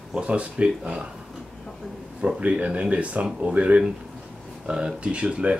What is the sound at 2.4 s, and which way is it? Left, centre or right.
Speech, right.